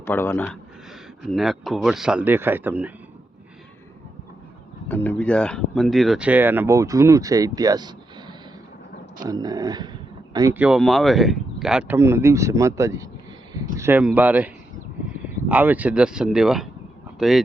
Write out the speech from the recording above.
પાડવાના અને આખું વડસાલ દેખાય તમને. અને બીજા મંદિરો છે અને બહુ જૂનું છે ઇતિહાસ. અને અહીં કહેવામાં આવે છે કે આઠમના દિવસે માતાજી સ્વયં બારે આવે છે દર્શન દેવા. તો એ.